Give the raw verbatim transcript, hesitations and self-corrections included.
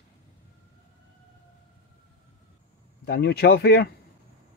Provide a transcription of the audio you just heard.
The new shelf here.